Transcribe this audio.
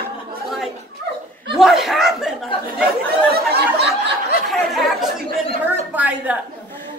Like, what happened? Like, they didn't know if anybody had actually been hurt by the.